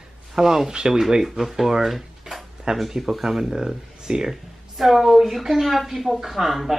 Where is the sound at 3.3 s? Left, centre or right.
Centre.